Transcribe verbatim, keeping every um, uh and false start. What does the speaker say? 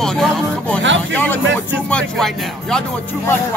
On now, come on now. Y'all are doing too much right now. Y'all doing too much right.